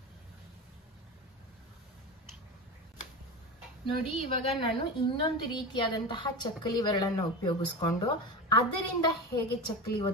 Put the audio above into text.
ನೋಡಿ, ಇವಾಗ ನಾನು ಇನ್ನೊಂದು ರೀತಿಯಾದಂತಹ ಚಕ್ಕಲಿ ಬೆರಳನ್ನು ಉಪಯೋಗಿಸ್ಕೊಂಡು ಅದರಿಂದ ಹೇಗೆ ಚಕ್ಕಲಿ.